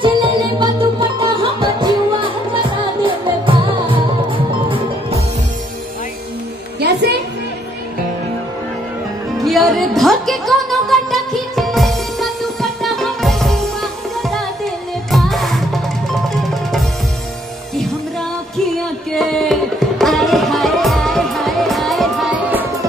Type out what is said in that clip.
ले बा दुपट्टा हम जीवा जरा देले बा। कैसे कि अरे धके कोनो गट्टा खींच ले बा दुपट्टा हम जीवा जरा देले बा। कि हमरा अखियां के आए हाय आए हाय आए हाय।